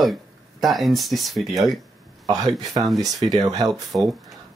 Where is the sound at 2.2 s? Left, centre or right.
Centre.